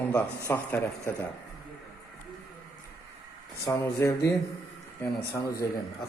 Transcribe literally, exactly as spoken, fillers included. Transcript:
Onda sağ tərəfdə də sanuzeldir. Yəni sanuzelin.